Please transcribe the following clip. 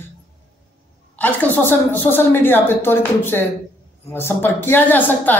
आजकल social media पे त्वरित रूप से संपर्क किया जा सकता।